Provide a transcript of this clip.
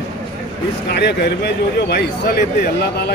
इस कार्य घर में जो जो भाई हिस्सा लेते, अल्लाह ताला।